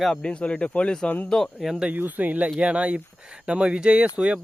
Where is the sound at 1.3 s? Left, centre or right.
Centre.